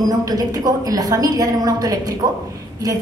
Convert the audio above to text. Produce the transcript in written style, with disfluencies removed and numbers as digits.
Un auto eléctrico, en la familia tenemos un auto eléctrico, y les